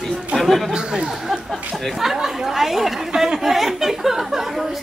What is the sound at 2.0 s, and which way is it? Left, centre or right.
Speech, centre.